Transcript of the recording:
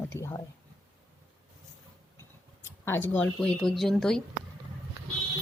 হয়। আজ গল্প এ পর্যন্তই।